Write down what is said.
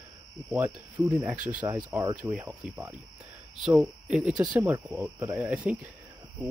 what food and exercise are to a healthy body. So it's a similar quote, but I think